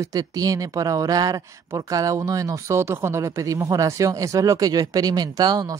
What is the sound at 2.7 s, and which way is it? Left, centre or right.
Speech, right.